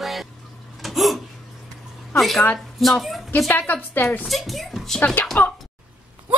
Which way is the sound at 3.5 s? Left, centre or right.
Left.